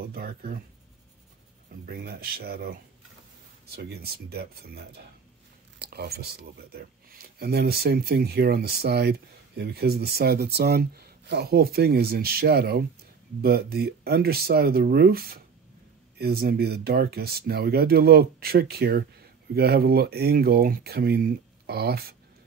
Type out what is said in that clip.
Little darker and bring that shadow. So getting some depth in that office a little bit there. And then the same thing here on the side. Yeah, because of the side that's on, that whole thing is in shadow, but the underside of the roof is going to be the darkest. Now we got to do a little trick here. We got to have a little angle coming off.